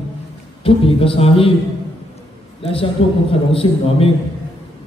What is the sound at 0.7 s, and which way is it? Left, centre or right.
Speech, left.